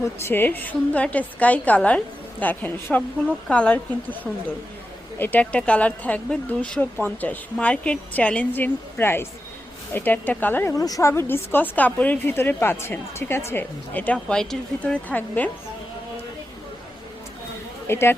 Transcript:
হচ্ছে সুন্দর একটা স্কাই কালার। দেখেন সবগুলো কালার কিন্তু সুন্দর। এটা একটা কালার থাকবে 250, market challenging price. এটা একটা কালার, এগুলো সবই ডিসকস কাপড়ের ভিতরে পাচ্ছেন, ঠিক আছে। এটা হোয়াইটের ভিতরে থাকবে। এটা।